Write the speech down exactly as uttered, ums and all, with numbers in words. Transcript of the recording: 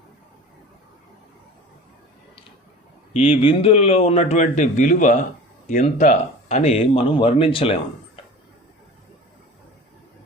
ఈ విందుల్లో ఉన్నటువంటి విలువ ఎంత అని మనం వర్ణించలేము అన్నమాట.